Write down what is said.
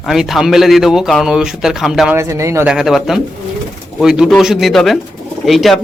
আমি থাম্বনেলে দিয়ে দেবো, কারণ ওই ওষুধটার খামটা আমার কাছে নেই, না দেখাতে পারতাম। ওই দুটো ওষুধ নিতে হবে। এইটা।